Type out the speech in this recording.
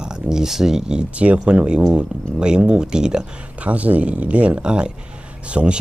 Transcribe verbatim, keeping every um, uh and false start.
你是以结婚为目为目的的，他是以恋爱。怂。